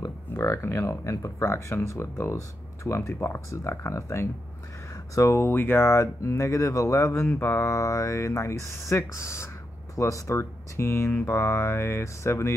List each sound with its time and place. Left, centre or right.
0.3 s speech: left
3.3 s speech: left
7.2 s mantra: left
7.6 s speech: left